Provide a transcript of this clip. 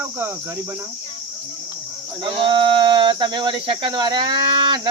કે ઘરે બનાવ? હવે તમે વળી શકન વાળ્યા.